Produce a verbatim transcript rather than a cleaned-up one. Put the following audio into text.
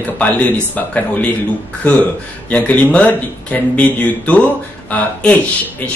Kepala disebabkan oleh luka. Yang kelima, can be due to uh, age. Age.